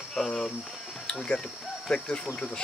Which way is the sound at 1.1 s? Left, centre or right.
Left.